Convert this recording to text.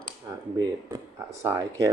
A base a side แค่